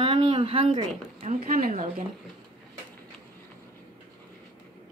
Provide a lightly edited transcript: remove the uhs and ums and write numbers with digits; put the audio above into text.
Mommy, I'm hungry. I'm coming, Logan.